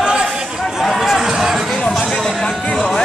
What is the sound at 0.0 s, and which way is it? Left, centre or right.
Chatter, right.